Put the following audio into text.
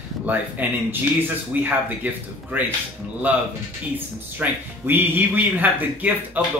life. And in Jesus, we have the gift of grace and love and peace and strength. We even have the gift of the